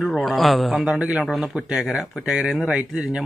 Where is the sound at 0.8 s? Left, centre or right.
Right.